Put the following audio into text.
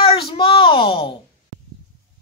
Mall.